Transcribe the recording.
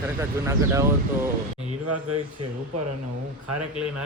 ખરેખર જુનાગઢ આવો તો હીરવા ગઈ છે ઉપર અને હું ખારેક લઈને.